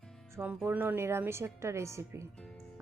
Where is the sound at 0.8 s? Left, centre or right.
Right.